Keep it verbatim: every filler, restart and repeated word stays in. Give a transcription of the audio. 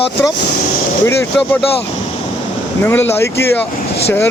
മാത്രം. വീഡിയോ ഇഷ്ടപ്പെട്ട നിങ്ങൾ ലൈക്ക് ചെയ്യുക, ഷെയർ.